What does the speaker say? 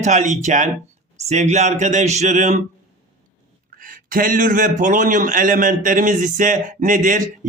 Metal iken sevgili arkadaşlarım, tellür ve polonyum elementlerimiz ise nedir?